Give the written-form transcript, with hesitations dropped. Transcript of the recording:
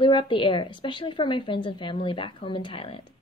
Clear up the air, especially for my friends and family back home in Thailand.